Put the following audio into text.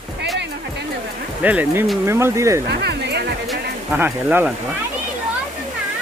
లేదు, మిమ్మల్ని తీయలేదు. ఆహా, వెళ్ళాలంట.